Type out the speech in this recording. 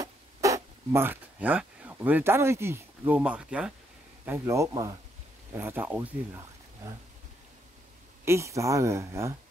macht, ja, und wenn es dann richtig so macht, ja, dann glaub mal, dann hat er ausgelacht, ja. Ich sage, ja.